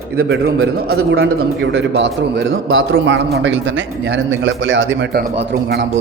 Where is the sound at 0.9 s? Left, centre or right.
Right.